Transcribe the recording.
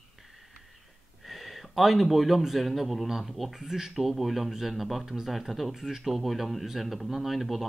Aynı boylam üzerinde bulunan 33 doğu boylam üzerine baktığımızda haritada 33 doğu boylamının üzerinde bulunan aynı